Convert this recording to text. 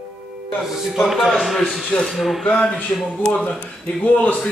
Ты показываешь сейчас не руками, чем угодно, и голос ты.